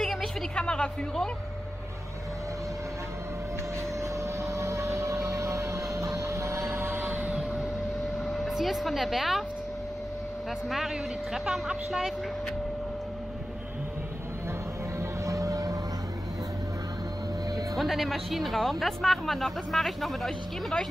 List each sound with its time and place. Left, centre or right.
0.0 s a sound: centre
4.0 s a sound: right
7.1 s vehicle: right
8.3 s speech: centre
11.3 s speech: centre
15.0 s vehicle: right
17.7 s speech: centre